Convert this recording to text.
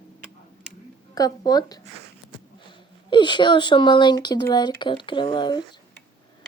Капот. І ще ось маленькі дверки відкриваються.